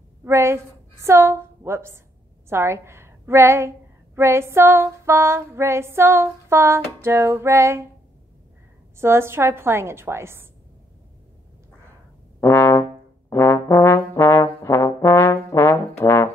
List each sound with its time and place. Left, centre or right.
0.2 s a woman's voice: right
8.9 s a woman's voice: right
12.4 s brass instrument: left
14.1 s trombone: left